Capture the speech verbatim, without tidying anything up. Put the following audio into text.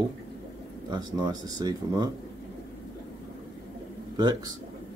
That's nice to see from her. Bex.